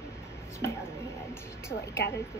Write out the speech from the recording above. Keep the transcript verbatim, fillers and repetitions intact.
It's my other hand to like gather the.